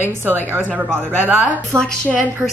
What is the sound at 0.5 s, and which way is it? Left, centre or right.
Speech, centre.